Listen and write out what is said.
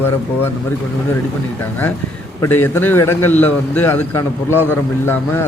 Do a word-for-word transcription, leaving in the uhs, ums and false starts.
வர போக அந்த மாதிரி கொஞ்சம் கொஞ்சம் ரெடி பண்ணிக்கிட்டாங்க. பட் எத்தனையோ இடங்கள்ல வந்து அதுக்கான பொருளாதாரம் இல்லாமல்.